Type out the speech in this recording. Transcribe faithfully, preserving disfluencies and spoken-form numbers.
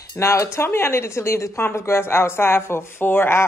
Now, it told me I needed to leave this pampas grass outside for four hours.